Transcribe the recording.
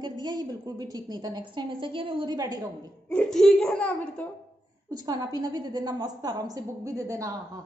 कर दिया, ये बिल्कुल भी ठीक नहीं था। नेक्स्ट टाइम ऐसा किया मैं उधर ही बैठी रहूंगी। ठीक है ना फिर तो। कुछ खाना पीना भी दे देना मस्त, आराम से बुक भी दे देना। हाँ।